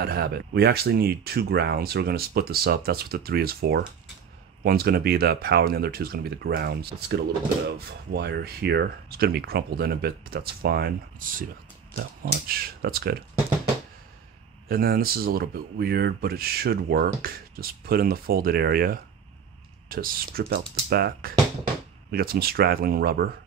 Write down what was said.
Habit. We actually need two grounds, so we're going to split this up. That's what the 3 is for. One's going to be the power and the other two is going to be the grounds. Let's get a little bit of wire here. It's going to be crumpled in a bit, but that's fine. Let's see about that much. That's good. And then this is a little bit weird, but it should work. Just put in the folded area to strip out the back. We got some straggling rubber.